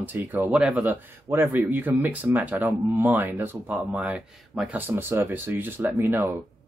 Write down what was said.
Tikka, whatever you can mix and match. I don't mind. That's all part of my customer service. So you just let me know.